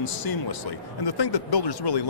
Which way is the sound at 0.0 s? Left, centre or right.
Left.